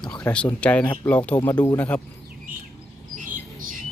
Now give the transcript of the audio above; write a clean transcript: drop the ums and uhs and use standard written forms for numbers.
ใครสนใจนะครับ ลองโทรมาดูนะครับ